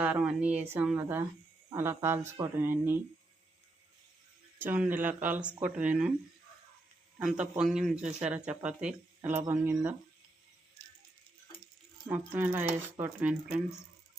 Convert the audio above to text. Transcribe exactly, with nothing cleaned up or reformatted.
కారం అన్నీ వేసాం కదా, అలా కాల్చుకోవటం అన్నీ. చూడండి, ఇలా కాల్చుకోవటమేను. ఎంత పొంగింది చూసారా చపాతీ ఎలా పొంగిందో. మొత్తం ఇలా వేసుకోవటమేను ఫ్రెండ్స్.